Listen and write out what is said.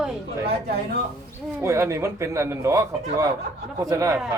หลายใจเนาะ โอ้ยอันนี้มันเป็นอันนั้นเนาะครับที่ว่าโฆษณา